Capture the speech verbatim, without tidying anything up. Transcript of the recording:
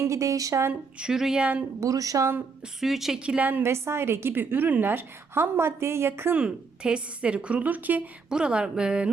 Rengi değişen, çürüyen, buruşan, suyu çekilen vesaire gibi ürünler ham maddeye yakın tesisleri kurulur ki buralar e,